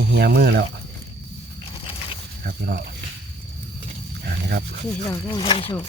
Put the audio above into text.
เหี่ยมือแล้ว ครับพี่น้อง นี่ครับ นี่ดอกนึงท่านผู้ชม